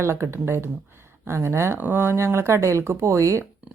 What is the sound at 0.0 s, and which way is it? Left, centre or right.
Speech, right.